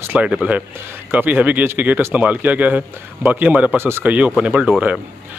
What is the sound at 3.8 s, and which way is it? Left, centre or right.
Speech, right.